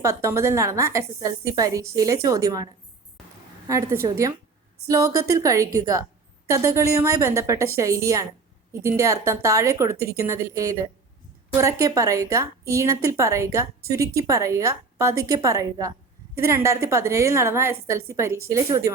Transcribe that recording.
19-ൽ നടന്ന SSLC പരീക്ഷയിലെ ചോദ്യമാണ്. അടുത്ത ചോദ്യം, ശ്ലോകത്തിൽ കഴിക്കുക കഥകളിയുമായി ബന്ധപ്പെട്ട ശൈലിയാണ്. ഇതിന്റെ അർത്ഥം താഴെ കൊടുത്തിരിക്കുന്നതിൽ ഏത്? ഉറക്കെ പറയുക, ഈണത്തിൽ പറയുക, ചുരുക്കി പറയുക, പതുക്കെ പറയുക. ഇത് 2017-ൽ നടന്ന SSLC പരീക്ഷയിലെ ചോദ്യമാണ്.